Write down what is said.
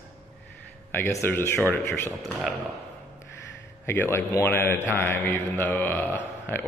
I guess there's a shortage or something, I don't know. I get like one at a time, even though I